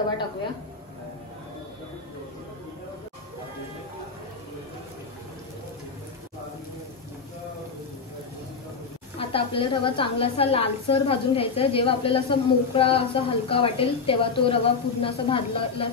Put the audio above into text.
रवा टाकूया. आता आपल्याला रवा चांगला असा लालसर भाजून घ्यायचा आहे. जेव्हा आपल्याला असा मोकळा असा हलका वाटेल तेव्हा तो रवा पूर्ण असा भाजला.